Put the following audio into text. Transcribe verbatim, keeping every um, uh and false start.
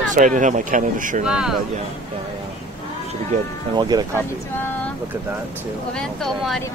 Sorry I didn't have my Canada shirt on, but yeah, yeah, yeah. Should be good. And we'll get a copy. Look at that too. お弁当もあり。